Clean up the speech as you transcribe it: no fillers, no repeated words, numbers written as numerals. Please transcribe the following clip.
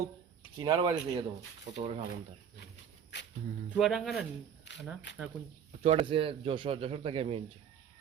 চিনার বাড়ি থেকে তো কত বড় সামন তার। চুয়াডাঙ্গা না আনা না কোন? চুয়াডাঙ্গা, যশোর, যশোর থেকে আমি আনছি।